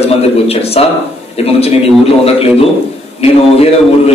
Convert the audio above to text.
యజమాని దగ్గరికి వచ్చాడు. సార్, ఇక నుంచి నేను ఈ ఊర్లో ఉండట్లేదు, నేను వేరే ఊరు.